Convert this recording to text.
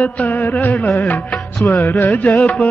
തരള സ്വരജപ.